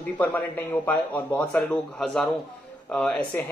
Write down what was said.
भी परमानेंट नहीं हो पाए और बहुत सारे लोग हजारों ऐसे हैं।